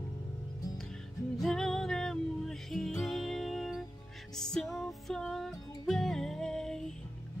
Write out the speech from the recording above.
And now that we're here, so far away.